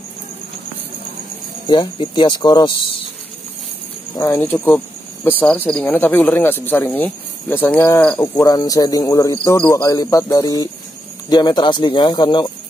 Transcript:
Ya, Pythias koros. Nah, ini cukup besar shadingannya, tapi ularnya nggak sebesar ini. Biasanya ukuran shading ular itu 2 kali lipat dari diameter aslinya, karena